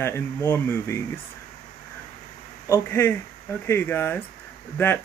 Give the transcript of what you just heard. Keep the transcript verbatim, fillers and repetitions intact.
In more movies. Okay, okay, you guys. That's